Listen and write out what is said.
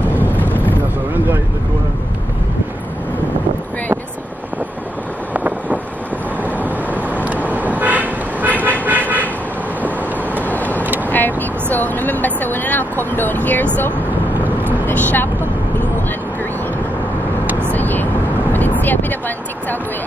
Yeah, so enjoy it, let's go ahead. Right, this one. Alright people, so remember, so when I come down here, so the shop Blue and Green. So yeah, I did see a bit of on TikTok where